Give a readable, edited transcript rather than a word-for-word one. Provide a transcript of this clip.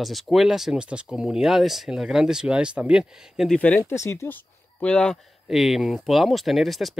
Escuelas, en nuestras comunidades, en las grandes ciudades también, en diferentes sitios podamos tener esta experiencia.